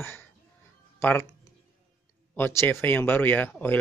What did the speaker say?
Part OCV yang baru ya, oil